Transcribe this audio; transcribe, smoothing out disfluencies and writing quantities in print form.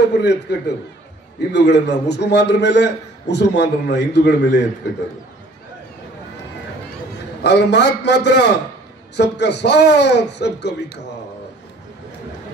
ಒಬ್ಬರನ್ನ ಎತ್ಕಟ್ಟರು. ಹಿಂದೂಗಳನ್ನ ಮುಸಲ್ಮಾನರ ಮೇಲೆ, ಮುಸಲ್ಮಾನರನ್ನ ಹಿಂದೂಗಳ ಮೇಲೆ ಎತ್ಕಟ್ಟರು. ಆದ್ರೆ ಮಾತು ಮಾತ್ರ ಸಬ್ಕ ಸಾಥ್ ಸಬ್ಕ ವಿಕಾಸ್.